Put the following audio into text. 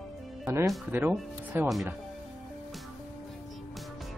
판을 그대로 사용합니다.